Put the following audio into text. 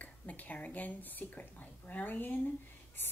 McKerrigan, Secret Librarian.